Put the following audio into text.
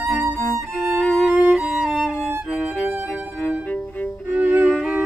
(no speech)